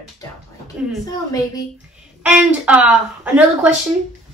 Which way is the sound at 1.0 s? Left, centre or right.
Centre.